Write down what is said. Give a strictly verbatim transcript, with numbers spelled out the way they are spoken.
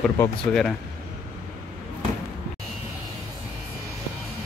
पर पब्स वगैरह।